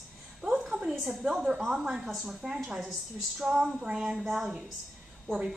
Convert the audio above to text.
Both companies have built their online customer franchises through strong brand values. Warby